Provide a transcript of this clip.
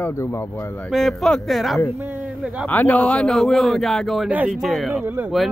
Don't do my boy like that, Man, fuck that. Man, look, I know, we don't gotta go into detail. Nigga, look, well,